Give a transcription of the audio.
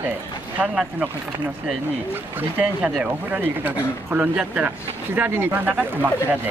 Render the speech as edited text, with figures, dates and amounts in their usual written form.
3月の今年の末に自転車でお風呂に行く時に転んじゃったら、左に真ん中って真っ暗で。